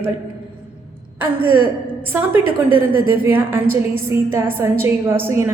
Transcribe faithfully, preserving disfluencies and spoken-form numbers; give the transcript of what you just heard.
அங்கு சாப்பிட்டு கொண்டிருந்த திவ்யா, அஞ்சலி, சீதா, சஞ்சய், வாசு என.